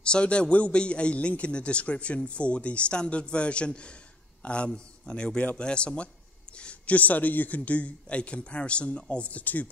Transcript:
So there will be a link in the description for the standard version, and it'll be up there somewhere, just so that you can do a comparison of the two.